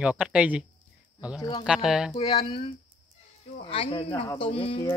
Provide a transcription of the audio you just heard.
Nhỏ cắt cây gì? Trường cắt Quyền, chú Ánh, thằng Tùng.